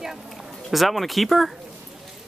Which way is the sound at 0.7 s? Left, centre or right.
Centre.